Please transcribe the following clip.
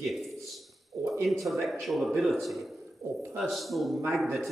Gifts or intellectual ability or personal magnetism.